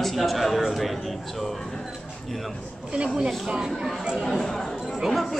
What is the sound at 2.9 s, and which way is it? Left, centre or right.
Speech, right.